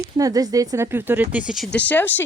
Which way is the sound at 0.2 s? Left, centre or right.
Right.